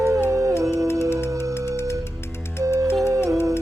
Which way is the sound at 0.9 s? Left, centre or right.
Left.